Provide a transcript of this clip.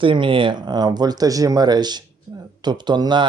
Вольтажі мереж, тобто на